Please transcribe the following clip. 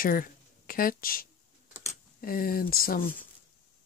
Catch and some.